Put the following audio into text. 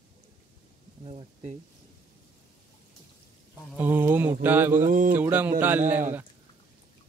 मला वाटते. हो, मोठा आहे बघा, केवढा मोठा आलेला आहे बघा.